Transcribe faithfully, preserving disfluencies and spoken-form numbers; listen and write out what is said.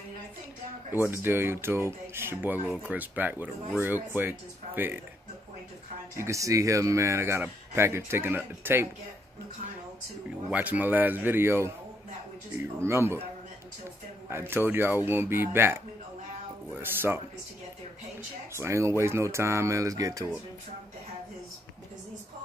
What the deal, YouTube? It's your boy Lil Chris back with a real quick vid. You can see here, man, I got a package taking up the table. You watching my last video, you remember I told you I was gonna be back with something. So I ain't gonna waste no time, man. Let's get to it.